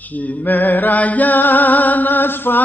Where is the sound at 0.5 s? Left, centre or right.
Left.